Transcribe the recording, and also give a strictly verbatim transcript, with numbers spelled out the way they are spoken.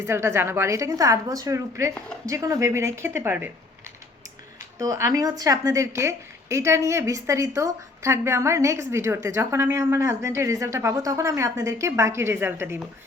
রেজাল্টটা জানাবো। আর এটা কিন্তু আট বছরের উপরে যে কোনো বেবিরাই খেতে পারবে। তো আমি হচ্ছে আপনাদেরকে এটা নিয়ে বিস্তারিত থাকবে আমার নেক্সট ভিডিওতে। যখন আমি আমার হাজব্যান্ডের রেজাল্টটা পাবো, তখন আমি আপনাদেরকে বাকি রেজাল্টটা দিব।